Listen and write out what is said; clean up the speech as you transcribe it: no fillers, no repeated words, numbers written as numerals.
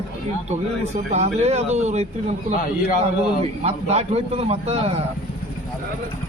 ಈಗ ತೊಗರಿ ಸ್ವಲ್ಪ ಆದ್ರೆ ಅದು ರೈತರಿಗೆ ಅನುಕೂಲ ಈಗ ಆಗೋದಿಲ್ರಿ. ಮತ್ತೆ ದಾಟಿ ಹೋಯ್ತಂದ್ರೆ ಮತ್ತೆ.